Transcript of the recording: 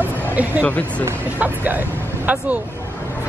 Ist doch witzig. Ich fand's geil. Also,